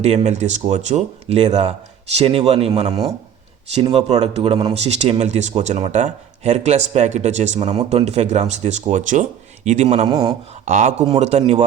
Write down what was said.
ml తీసుకోవచ్చు. లేదా శనివాని మనము శనివా ప్రోడక్ట్ కూడా మనము 60 ml తీసుకోవచ్చు అనమాట. హెర్క్యులస్ ప్యాకెట్ వచ్చేసి మనము 25 గ్రామ్స్ తీసుకోవచ్చు. ఇది మనము ఆకుముడత.